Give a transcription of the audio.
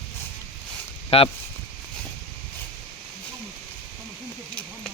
ครับ